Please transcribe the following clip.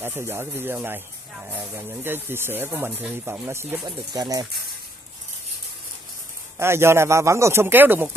Đã theo dõi cái video này và những cái chia sẻ của mình thì hy vọng nó sẽ giúp ích được cho anh em. Giờ này và vẫn còn xung kéo được một.